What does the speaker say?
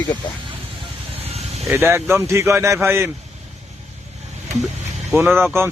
কথা। এটা একদম ঠিক হয় নাই ফাহিম, কোন রকম।